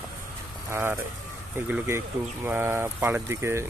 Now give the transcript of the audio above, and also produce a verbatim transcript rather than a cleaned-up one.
আর এগুলোকে একটু পাড়ের দিকে।